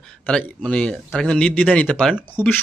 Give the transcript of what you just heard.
তারা কিন্তু নির্দ্বিধায় নিতে পারেন। খুবই।